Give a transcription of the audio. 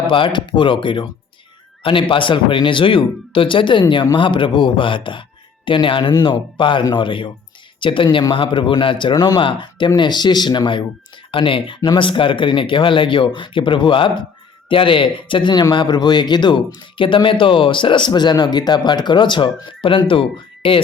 પાઠ પૂરો કર્યો અને પાછળ ફરીને જોયું તો ચૈતન્ય મહાપ્રભુ ઊભા હતા. તેને આનંદનો પાર ન રહ્યો. ચૈતન્ય મહાપ્રભુના ચરણોમાં તેમને શીશ નમાયું અને નમસ્કાર કરીને કહેવા લાગ્યો કે પ્રભુ, આપ? ત્યારે ચૈતન્ય મહાપ્રભુએ કીધું કે તમે તો સરસ મજાનો ગીતા પાઠ કરો છો, પરંતુ એ